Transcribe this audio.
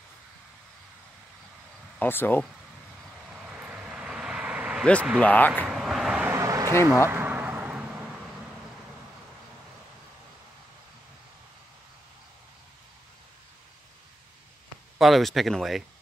Also, this block came up while I was picking away.